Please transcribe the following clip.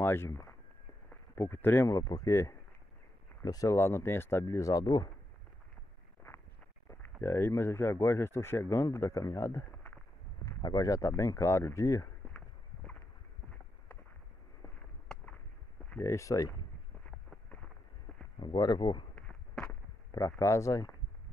Imagem um pouco trêmula porque meu celular não tem estabilizador. E aí, mas eu agora já estou chegando da caminhada. Agora já está bem claro o dia. E é isso aí. Agora eu vou para casa.